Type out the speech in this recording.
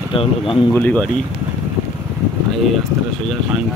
এটা হলো গাঙ্গুলি বাড়ি। আর এই রাস্তাটা সোজা।